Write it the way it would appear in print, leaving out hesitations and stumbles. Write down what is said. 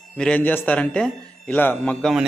మీరు ఏం చేస్తారంటే ఇలా మగ్గం.